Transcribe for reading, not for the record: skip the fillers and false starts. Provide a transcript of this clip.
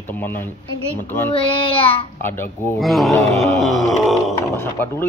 Teman-teman, ada gorila. Sapa-sapa dulu.